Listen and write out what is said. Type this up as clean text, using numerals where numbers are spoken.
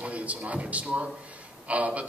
It's an object store. But